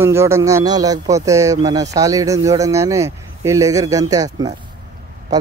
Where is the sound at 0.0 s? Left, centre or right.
Centre.